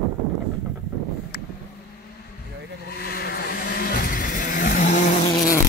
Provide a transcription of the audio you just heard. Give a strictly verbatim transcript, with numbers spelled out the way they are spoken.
Mira, mira qué bonito.